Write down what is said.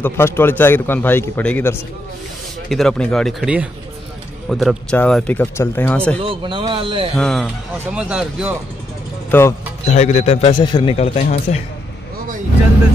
तो फर्स्ट वाली चाय की दुकान भाई की पड़ेगी इधर से। इधर अपनी गाड़ी खड़ी है, उधर अब चाय वाय पिकअप चलते हैं यहाँ से। लोग बनावे। हाँ और समझदार जो। तो भाई को देते हैं पैसे, फिर निकलते हैं यहाँ से।